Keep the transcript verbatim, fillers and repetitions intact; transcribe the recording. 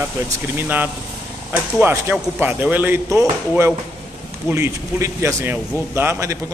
Tu é discriminado. Aí tu acha que é o culpado? É o eleitor ou é o político? O político diz assim, eu vou dar, mas depois